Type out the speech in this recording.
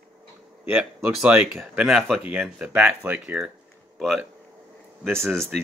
Yep, looks like Ben Affleck again, the Batfleck here, but this is the